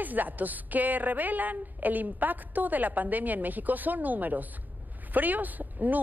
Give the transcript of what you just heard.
Datos que revelan el impacto de la pandemia en México son números fríos, números.